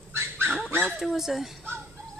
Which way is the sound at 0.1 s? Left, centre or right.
Right.